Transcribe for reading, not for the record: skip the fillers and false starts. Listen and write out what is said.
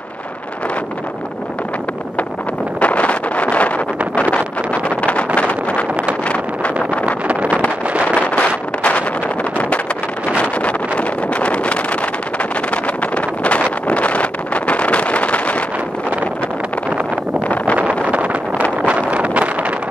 (no speech)